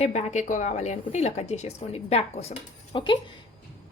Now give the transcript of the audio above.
Back ఎక్కువ కావాలి అనుకుంటే ఇలా కట్ చేసేసుకోండి బ్యాక్ కోసం. ఓకే.